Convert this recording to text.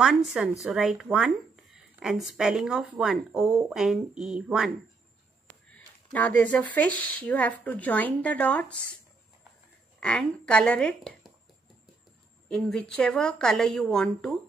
One sun. So write 1 and spelling of 1, O-N-E, 1. Now there's a fish. You have to join the dots and color it in whichever color you want to.